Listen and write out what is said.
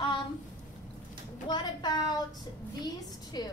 What about these two?